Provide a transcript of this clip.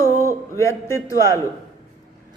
వ్యక్తిత్వాలు.